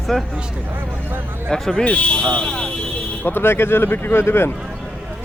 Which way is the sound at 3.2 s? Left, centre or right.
Left.